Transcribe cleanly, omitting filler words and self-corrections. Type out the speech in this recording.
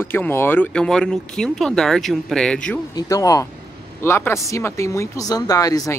Que eu moro no quinto andar de um prédio. Então, ó, lá pra cima tem muitos andares ainda.